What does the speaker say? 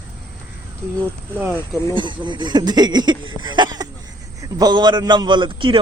তুই উঠ না, কেমনে উঠেছিলাম? দেখি, ভগবানের নাম বলে কি রে।